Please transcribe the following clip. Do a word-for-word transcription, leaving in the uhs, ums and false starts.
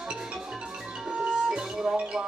เสียงร้องว่า